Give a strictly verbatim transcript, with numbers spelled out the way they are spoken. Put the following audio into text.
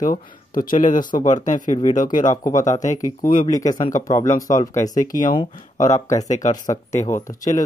हो। तो चलिए दोस्तों बढ़ते हैं फिर वीडियो के और आपको बताते हैं कि कू एप्लीकेशन का प्रॉब्लम सॉल्व कैसे किया हूँ और आप कैसे कर सकते हो। तो चलिए।